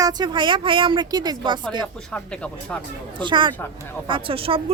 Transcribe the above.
আছে ভাইয়া। ভাইয়া, আমরা কি দেখবো আজকে? আপু শার্ট দেখাবো, শার্ট। শার্ট। হ্যাঁ, অফার। আচ্ছা, সবগুলো।